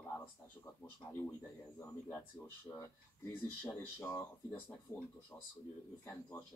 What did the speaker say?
Választásokat most már jó ideje ezzel a migrációs krízissel, és a Fidesznek fontos az, hogy ő fenntartsa.